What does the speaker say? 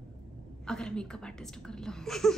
अगर makeup artist कर लो।